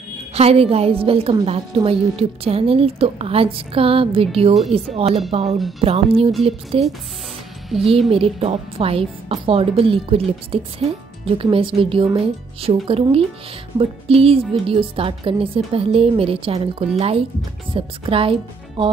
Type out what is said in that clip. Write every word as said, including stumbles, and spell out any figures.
Hi there guys, welcome back to my YouTube channel. तो आज का video is all about brown nude lipsticks. ये मेरे top five affordable liquid lipsticks हैं जो कि मैं इस वीडियो में शो करूंगी। But please video start करने से पहले मेरे चैनल को लाइक, सब्सक्राइब।